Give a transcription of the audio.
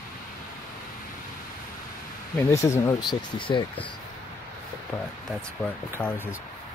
I mean, this isn't Route 66, but that's what Cars is.